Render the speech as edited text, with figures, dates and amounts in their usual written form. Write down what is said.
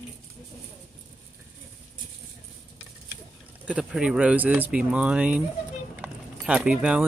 Look at the pretty roses, be mine. Happy Valentine's.